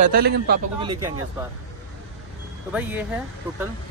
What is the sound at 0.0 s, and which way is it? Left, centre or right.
Speech, right.